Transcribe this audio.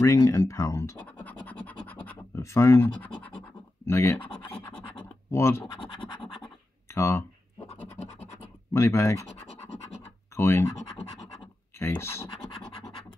Ring and pound. Phone, nugget, wad, car, money bag, coin, case.